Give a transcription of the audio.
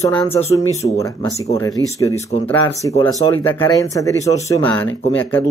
Risonanza su misura, ma si corre il rischio di scontrarsi con la solita carenza di risorse umane, come è accaduto.